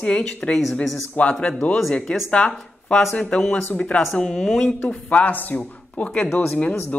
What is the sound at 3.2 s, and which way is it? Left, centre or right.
A man's voice, centre.